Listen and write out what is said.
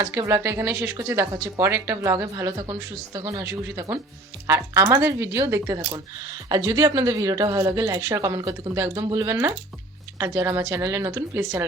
আজকে ব্লগটা এখানে শেষ করছি। দেখা হচ্ছে পরে একটা ব্লগে। ভালো থাকুন, সুস্থ থাকুন, হাসি খুশি থাকুন, আর আমাদের ভিডিও দেখতে থাকুন। আর যদি আপনাদের ভিডিওটা ভালো লাগে, like, share, comment করতে কিন্তু একদম ভুলবেন না। আর যারা আমার চ্যানেলে নতুন, প্লিজ চ্যানেল।